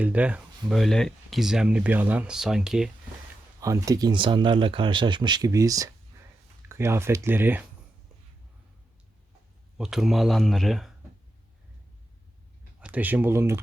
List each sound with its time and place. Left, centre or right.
0.0 s speech: centre
3.6 s speech: centre
9.7 s speech: centre
12.8 s speech: centre